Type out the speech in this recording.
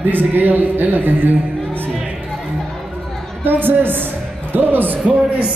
Dice que él la cambió. Sí. Entonces, todos los jóvenes.